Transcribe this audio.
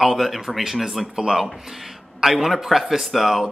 All the information is linked below. I want to preface though